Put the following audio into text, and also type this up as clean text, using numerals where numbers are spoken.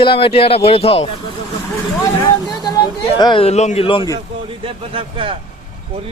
দিলাম, এটি একটা ভরে থাও। এই লঙ্গি লঙ্গি।